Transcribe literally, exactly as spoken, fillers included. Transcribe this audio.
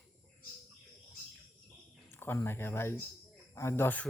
কন না কে ভাই, আমার দর্শক।